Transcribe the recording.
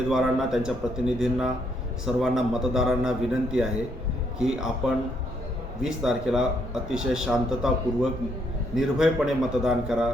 उमेदवारांना, त्यांच्या प्रतिनिधींना, सर्वांना, मतदारांना विनंती आहे की आपण 20 तारखेला अतिशय शांततापूर्वक, निर्भयपणे मतदान करा.